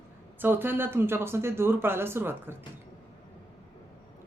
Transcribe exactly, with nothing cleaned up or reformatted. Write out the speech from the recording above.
चौथ्यांदा तुमच्यापासून ते दूर पळायला सुरुवात करतील.